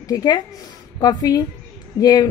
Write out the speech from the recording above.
ठीक है, कॉफ़ी ये।